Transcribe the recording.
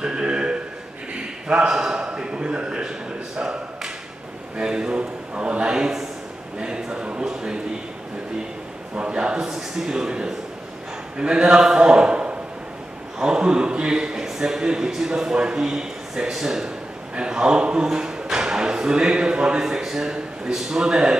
जे त्रास आसा ते कमी जातले अशें म्हाका दिसता. Where our lines lengths are almost 20, 30, 40, up to 60 kilometers. And when there are fault, how to locate exactly which is the faulty section and how to isolate the faulty section, restore the health.